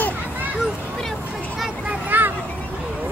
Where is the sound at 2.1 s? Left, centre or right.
Right.